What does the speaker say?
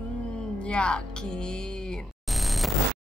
Yakin.